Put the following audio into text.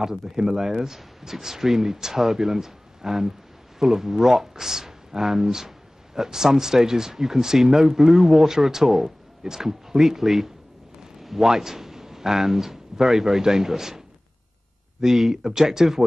Out of the Himalayas. It's extremely turbulent and full of rocks, and at some stages you can see no blue water at all. It's completely white and very, very dangerous. The objective was